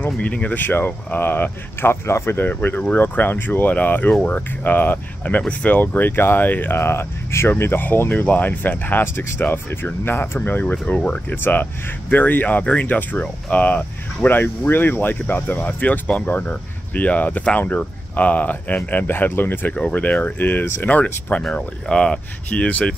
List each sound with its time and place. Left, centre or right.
0.0 s speech: left
2.4 s speech: left
4.1 s speech: centre
4.4 s speech: left
10.6 s speech: left
11.2 s speech: left